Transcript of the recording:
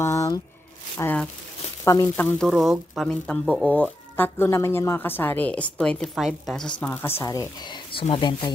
Pamintang durog, pamintang buo. Tatlo naman yan mga kasari is 25 pesos mga kasari. So mabenta.